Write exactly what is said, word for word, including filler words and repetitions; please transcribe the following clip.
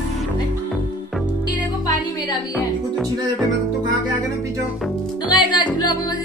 ये देखो पानी मेरा भी है। देखो तू छीना जाते, मैं तो खा के आ गया ना पीछे। तो गाइस आज ब्लॉग में।